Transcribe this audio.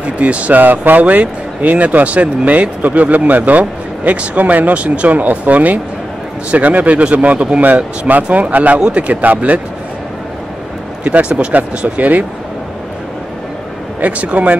Της Huawei είναι το Ascend Mate, το οποίο βλέπουμε εδώ, 6,1 ιντσών οθόνη. Σε καμία περίπτωση δεν μπορούμε να το πούμε smartphone, αλλά ούτε και tablet. Κοιτάξτε πως κάθεται στο χέρι. 6,1.